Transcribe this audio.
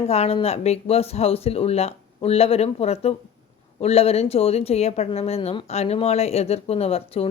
കാണുന്ന big boss ഹൗസിൽ ഉള്ളവരും പുറത്തു ഉള്ളവരും ചോദ്യം ചെയ്യപ്പെടണമെന്നും അനുമോളെ എതിർക്കുന്നവർ.